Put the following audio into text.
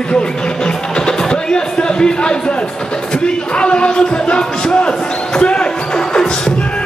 Sekunden. Wenn jetzt der Beat einsetzt, fliegen alle eure verdammten Shirts weg! Spring!